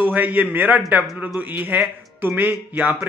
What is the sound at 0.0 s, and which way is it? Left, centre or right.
Speech, right.